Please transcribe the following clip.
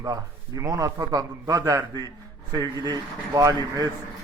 Limonata tadında derdi sevgili valimiz.